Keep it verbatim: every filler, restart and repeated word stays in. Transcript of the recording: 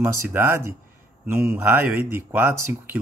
Uma cidade, num raio aí de quatro, cinco quilômetros.